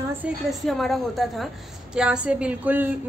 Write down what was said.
यहाँ से एक रस्सी हमारा होता था, यहाँ से बिल्कुल।